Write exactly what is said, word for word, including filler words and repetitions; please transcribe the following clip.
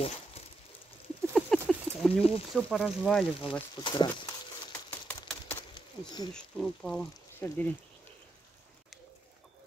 У него все поразваливалось тут раз. Ой, смотри, что упало. Все, бери.